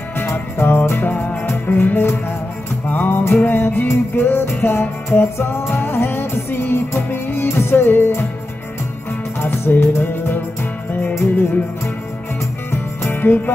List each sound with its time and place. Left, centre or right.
0.2 s music: left
9.4 s music: left
11.1 s music: left
13.0 s music: left